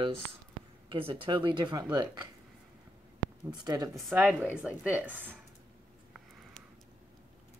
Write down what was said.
Gives a totally different look instead of the sideways like this.